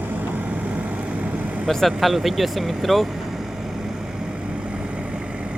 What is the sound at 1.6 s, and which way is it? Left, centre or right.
Speech, centre.